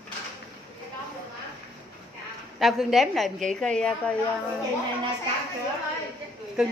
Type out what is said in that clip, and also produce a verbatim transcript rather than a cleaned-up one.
Tao cưng đếm rồi chị coi coi. Cưng.